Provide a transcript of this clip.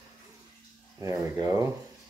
There we go.